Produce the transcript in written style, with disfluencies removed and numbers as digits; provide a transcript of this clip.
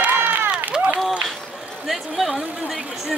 네, 정말 많은 분들이 계시는데.